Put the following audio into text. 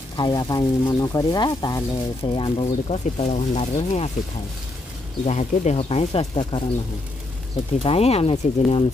ଖାଇବା ପାଇଁ ମନ କରିବା, ତାହେଲେ ସେଇ ଆମ୍ବ ଗୁଡ଼ିକ ଶୀତଳ ଭଣ୍ଡାରରୁ ହିଁ ଆସିଥାଏ, ଯାହାକି ଦେହ ପାଇଁ ସ୍ୱାସ୍ଥ୍ୟକର ନୁହେଁ। ସେଥିପାଇଁ ଆମେ ସିଜିନ୍।